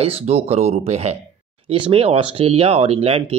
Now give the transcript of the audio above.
2 करोड़ रुपए है। इसमें ऑस्ट्रेलिया और इंग्लैंड के